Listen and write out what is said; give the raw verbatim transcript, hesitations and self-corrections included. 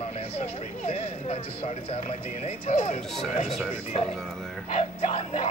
On Ancestry. Then I decided to have my D N A tested. Just I decided to close out of there.